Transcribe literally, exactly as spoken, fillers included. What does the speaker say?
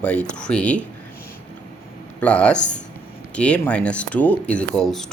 By three plus k minus two is equals.